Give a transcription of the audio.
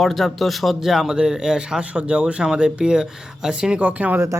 পর্যাপ্ত শয্যা, আমাদের সাজসজ্জা অবশ্যই আমাদের প্রিয় শ্রেণীকক্ষে আমাদের।